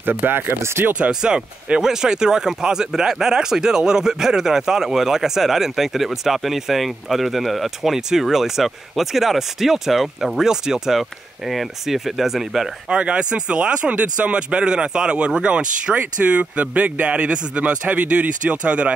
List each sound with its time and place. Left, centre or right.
0.0 s speech: right
0.6 s speech: right
0.9 s speech: right
11.0 s speech: centre
12.9 s speech: right